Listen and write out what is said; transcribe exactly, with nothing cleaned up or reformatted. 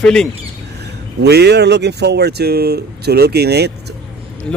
Feeling? We are looking forward to, to looking it.